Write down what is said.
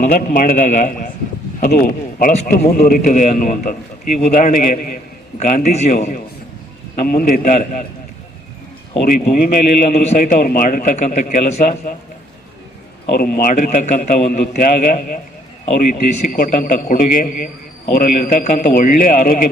ಮನದಟ್ಟು ಮಾಡಿದಾಗ ಅದು ಭಾಳಷ್ಟು ಮುಂದುವರಿತದೆ ಅನ್ನುವಂಥದ್ದು. ಈಗ ಉದಾಹರಣೆಗೆ ಗಾಂಧೀಜಿಯವರು ನಮ್ಮ ಮುಂದೆ ಇದ್ದಾರೆ. ಅವರು ಈ ಭೂಮಿ ಮೇಲೆ ಇಲ್ಲ ಅಂದರೂ ಸಹಿತ ಅವ್ರು ಮಾಡಿರ್ತಕ್ಕಂಥ ಕೆಲಸ, ಅವರು ಮಾಡಿರ್ತಕ್ಕಂಥ ಒಂದು ತ್ಯಾಗ, ಅವರು ಈ ದೇಶಕ್ಕೆ ಕೊಟ್ಟಂಥ ಕೊಡುಗೆ, ಅವರಲ್ಲಿರ್ತಕ್ಕಂಥ ಒಳ್ಳೆಯ ಆರೋಗ್ಯ.